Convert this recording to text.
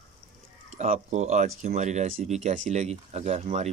आपको आज की हमारी रेसिपी कैसी लगी? अगर हमारी।